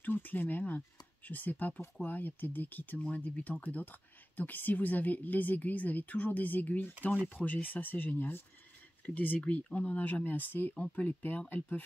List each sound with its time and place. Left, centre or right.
0.0 s speech: left